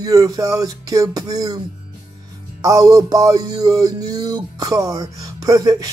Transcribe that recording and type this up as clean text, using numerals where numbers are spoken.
Your flowers can bloom. I will buy you a new car. Perfect.